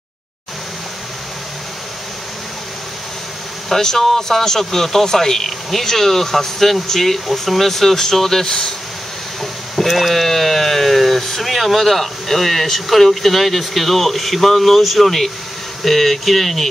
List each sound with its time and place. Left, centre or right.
3.6 s speech: centre
8.5 s speech: left
9.4 s speech: centre